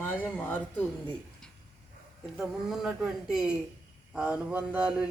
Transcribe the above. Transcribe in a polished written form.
సమాజం మారుతూ ఉంది. ఇంతకుముందు ఉన్నటువంటి ఆ అనుబంధాలు.